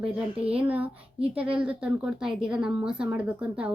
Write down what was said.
ಬೈದ್ರಂತೆ, ಏನು ಈ ಥರ ಎಲ್ಲ ತಂದು ಕೊಡ್ತಾ ಇದ್ದೀರಾ, ನಮ್ಮ ಮೋಸ ಮಾಡಬೇಕು ಅಂತ.